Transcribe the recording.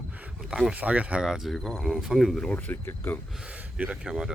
땅을 싸게 사가지고 손님들 올 수 있게끔 이렇게 말이야.